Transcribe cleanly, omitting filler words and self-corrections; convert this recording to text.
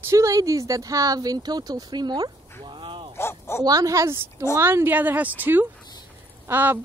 Two ladies that have in total three more. Wow. One has one, the other has two.